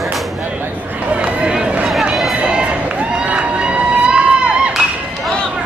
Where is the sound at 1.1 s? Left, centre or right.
Right.